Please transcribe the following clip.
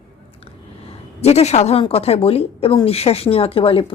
যেটা সাধারণ কথায় বলি, এবং নিঃশ্বাস নেওয়াকে বলে।